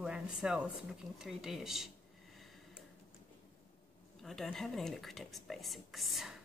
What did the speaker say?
Round cells looking 3D-ish. I don't have any Liquitex Basics.